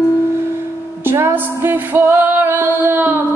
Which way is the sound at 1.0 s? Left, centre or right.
Right.